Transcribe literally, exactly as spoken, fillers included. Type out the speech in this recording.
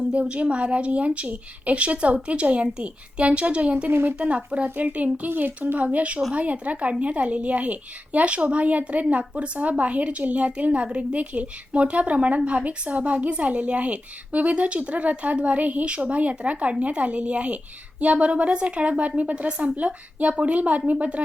जुमदेवजी महाराज यांची एकशे चौथी जयंती. त्यांच्या जयंतीनिमित्त नागपुरातील टिमकी येथून भव्य शोभायात्रा काढण्यात आलेली आहे. या शोभायात्रेत नागपूरसह बाहेर जिल्ह्यातील नागरिक देखील मोठ्या प्रमाणात भाविक सहभागी झालेले आहेत. विविध चित्ररथाद्वारे ही शोभायात्रा काढण्यात आलेली आहे. याबरोबरच हे ठळक बातमीपत्र संपलं. या पुढील बातमीपत्र.